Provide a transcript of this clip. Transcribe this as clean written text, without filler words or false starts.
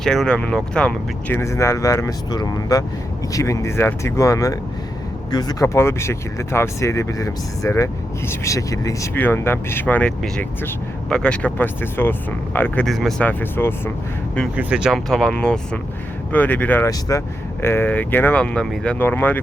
En önemli nokta ama bütçenizin el vermesi durumunda 2000 dizel Tiguan'ı gözü kapalı bir şekilde tavsiye edebilirim sizlere. Hiçbir şekilde hiçbir yönden pişman etmeyecektir. Bagaj kapasitesi olsun, arka diz mesafesi olsun, mümkünse cam tavanlı olsun. Böyle bir araçta genel anlamıyla normal bir